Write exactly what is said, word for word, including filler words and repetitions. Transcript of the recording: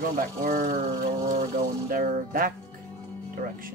Going back. We're, we're going there back direction.